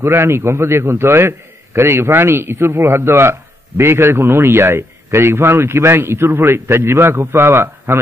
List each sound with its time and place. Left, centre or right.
0.0 s a man's voice: right